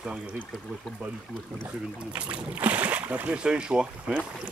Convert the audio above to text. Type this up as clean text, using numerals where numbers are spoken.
Ça ne correspond pas du tout à ce que je fais maintenant. Après, c'est un choix. Hein.